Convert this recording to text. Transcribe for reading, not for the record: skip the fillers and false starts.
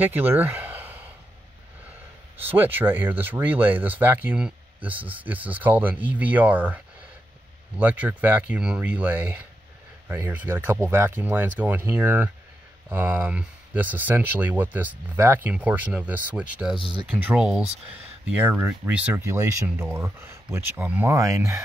Particular switch right here, this relay, this vacuum, this is called an EVR, electric vacuum relay right here. So we got a couple vacuum lines going here. This essentially what this vacuum portion of this switch does is it controls the air recirculation door, which on mine